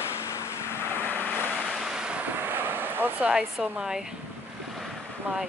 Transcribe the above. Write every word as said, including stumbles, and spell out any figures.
Also, I saw my my.